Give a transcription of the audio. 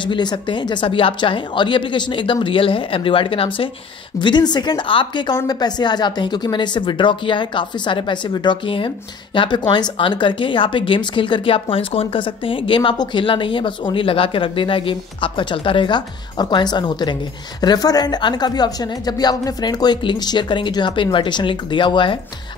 भी ले सकते हैं, जैसा भी आप चाहें। और ये एप्लीकेशन एकदम रियल है, mReward के नाम से। With in second आपके अकाउंट में पैसे आ जाते हैं, क्योंकि मैंने इससे विड्रॉ किया है, काफ़ी सारे पैसे विड्रॉ किए हैं। यहाँ पे कॉइन्स अर्न करके, यहाँ पे गेम्स खेल करके आप कॉइन्स को अर्न कर सकते हैं। गेम आपको खेलना नहीं है, बस ओनली लगा के रख देना है, गेम आपका चलता रहेगा और कॉइन्स अर्न होते रहेंगे। Refer and earn का भी ऑप्शन है। जब भी आप अपने फ्रेंड को एक लिंक शेयर करेंगे, जो यहाँ पे इन्विटेशन लिंक दिया हुआ है,